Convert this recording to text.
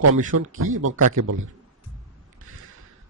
Commission কি এবং কাকে বলে।